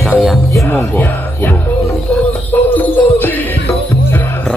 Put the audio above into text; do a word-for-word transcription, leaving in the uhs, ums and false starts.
Kaliyan sumangga kula dherekaken.